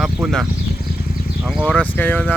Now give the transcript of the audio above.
Hapon na. Ang oras ngayon.